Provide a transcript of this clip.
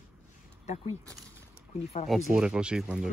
Da qui. Quindi farà così. Oppure così quando.